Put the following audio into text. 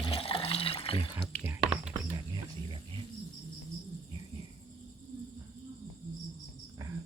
เนี่ยครับเนี่ยเป็นแบบเนี้ยสีแบบเนี้ย เนี่ย